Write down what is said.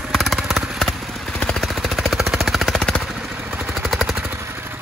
(no speech)